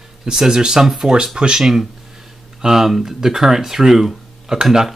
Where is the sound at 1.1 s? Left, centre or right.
Centre.